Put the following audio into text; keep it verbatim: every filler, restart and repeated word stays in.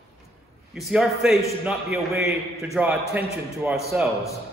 You see, our faith should not be a way to draw attention to ourselves.